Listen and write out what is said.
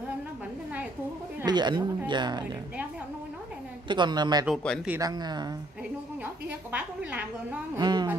Nó bệnh đến nay tôi không có đi làm. Bây giờ ảnh dạ. Đeo theo nuôi nó đây nè. Thế còn mẹ ruột của ảnh thì đang Thì nuôi con nhỏ kia, cô bác cũng đi làm rồi nó nghỉ bệnh.